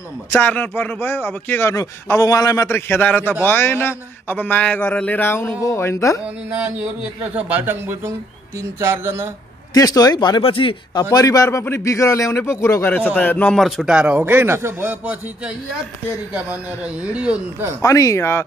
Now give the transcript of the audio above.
4 number पर्नुभयो। अब के गर्नु, अब उहाँलाई मात्रै खेदाएर त भएन, अब माया गरेर लिएर आउनुभयो होइन त। अनि नानीहरू यत्रो छ, भाटङ भुटुङ 3-4 जना। त्यस्तो है। भनेपछि परिवारमा पनि बिग्र ल्याउने पो कुरो गरेछ त, नम्बर छुटाएर हो कि होइन? त्यसो भएपछि चाहिँ या तेरिका भनेर हिँडियो नि त। अनि।